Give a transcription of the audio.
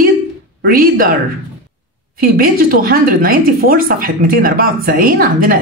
Reader. في page 294، صفحة 294، عندنا.